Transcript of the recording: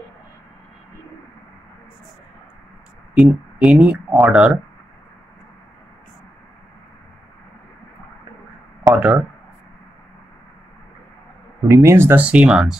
In any order remains the same answer.